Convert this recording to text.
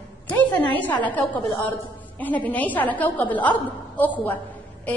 كيف نعيش على كوكب الأرض؟ إحنا بنعيش على كوكب الأرض أخوة.